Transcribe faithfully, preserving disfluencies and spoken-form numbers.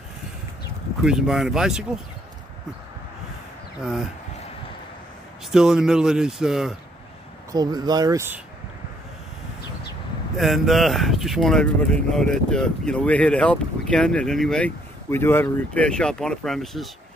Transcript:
Cruising by on a bicycle. Uh, still in the middle of this uh, COVID virus. And uh, just want everybody to know that, uh, you know, we're here to help if we can in any way. We do have a repair shop on the premises.